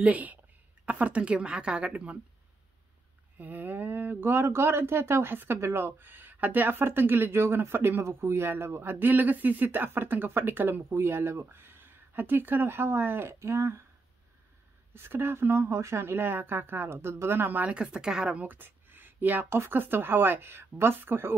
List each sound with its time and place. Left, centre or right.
0.0 s a woman's voice: right
3.3 s speech: right
15.0 s speech: right
17.6 s speech: centre; by 21.4 s right